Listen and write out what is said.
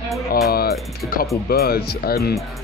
A couple birds, and